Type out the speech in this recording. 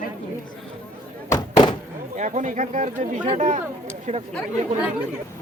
এখন এখানকার যে বিষয়টা সেটা ইয়ে করে।